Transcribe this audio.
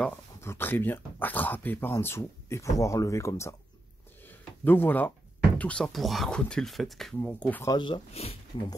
On peut très bien attraper par en dessous et pouvoir lever comme ça. Donc voilà, tout ça pour raconter le fait que mon coffrage, mon